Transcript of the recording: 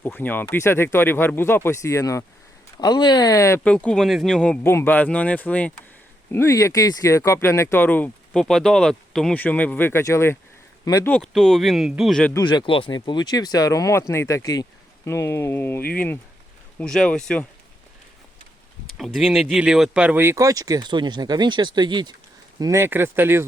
Пухня. 50 гектарів гарбуза посіяно, але пилку вони з нього бомбезно несли. Ну і якийсь капля нектару попадала, тому що ми викачали медок, то він дуже-дуже класний получився, ароматний такий. Ну, і він вже ось 2 неділі від першої качки соняшника, він ще стоїть не кристалізований.